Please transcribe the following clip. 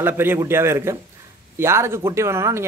நல்ல பெரிய குட்டியாகவே இருக்குது. யாருக்கு குட்டி வேணும்னா நீங்கள்